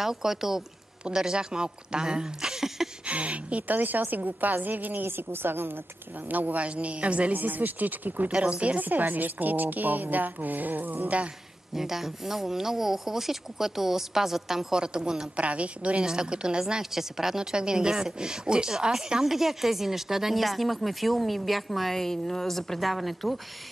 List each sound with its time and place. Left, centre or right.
0.0 s a woman's voice: centre
3.1 s speech: right
3.6 s a woman's voice: right
5.0 s a woman's voice: right
6.2 s a woman's voice: right
7.3 s a woman's voice: right
8.3 s a woman's voice: right
8.8 s a woman's voice: right
11.7 s speech: centre
14.7 s a woman's voice: centre
15.3 s a woman's voice: right
16.0 s a woman's voice: right; by 23.4 s centre